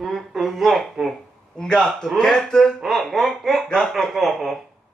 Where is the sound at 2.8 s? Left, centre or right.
Centre.